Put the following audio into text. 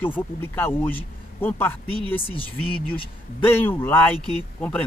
Que eu vou publicar hoje. Compartilhe esses vídeos, deem o like, compreende?